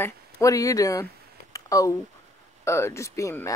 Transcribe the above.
What are you doing? Oh, just being mad.